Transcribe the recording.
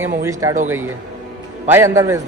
Movie start हो गई है भाई, अंदर भेज।